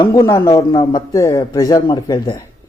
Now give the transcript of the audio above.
ಹಂಗೂ ನಾನು ಅವ್ರನ್ನ ಮತ್ತೆ ಪ್ರೆಷರ್ ಮಾಡಿ ಕೇಳಿದೆ.